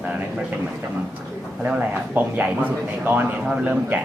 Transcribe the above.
นั่นมันเป็นเหมือนเป็นเขาเรียกว่าอะไรอะปมใหญ่ที่สุดในก้อนเนี่ยถ้ามันเริ่มแกะ